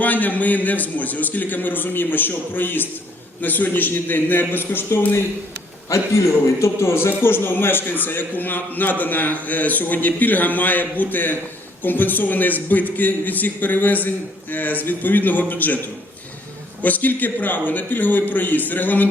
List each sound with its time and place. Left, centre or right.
0.0 s a man's voice: left
5.9 s a man's voice: left
16.8 s a man's voice: left